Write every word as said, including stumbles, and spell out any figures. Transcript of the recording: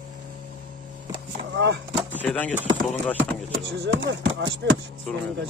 Ah. Şeyden geçir, solungaçtan geçir. Geçireceğim de açmıyor. Durmuyor.